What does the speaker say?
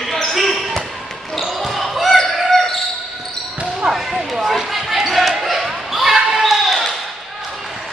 Oh, there you are.